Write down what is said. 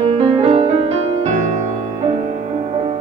(no speech)